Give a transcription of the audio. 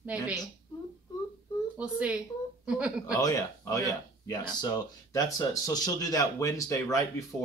Maybe. We'll see. Oh yeah. Oh yeah. Yeah. So that's so she'll do that Wednesday right before.